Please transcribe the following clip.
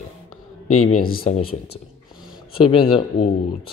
另一边是三个选择，所以变成5。